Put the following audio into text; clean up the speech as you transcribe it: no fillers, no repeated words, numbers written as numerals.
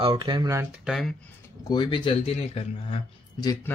Outline बनाते time कोई भी जल्दी नहीं करना है, जितना।